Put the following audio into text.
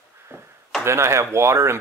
Then I have water and